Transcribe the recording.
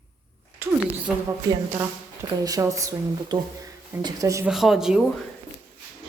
Czemu to idzie za dwa piętra? Czekaj, się odsuń, bo tu będzie ktoś wychodził.